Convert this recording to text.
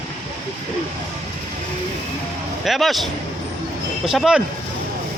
Eh, boss. Boss Apon.